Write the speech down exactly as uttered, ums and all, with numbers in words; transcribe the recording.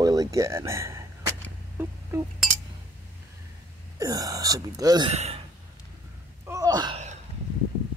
Oil again. Boop, boop. Uh, should be good. Oh.